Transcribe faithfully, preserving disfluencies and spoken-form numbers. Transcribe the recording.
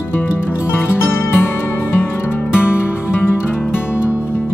(no speech)